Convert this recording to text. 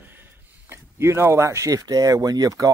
You know that shift air when you've got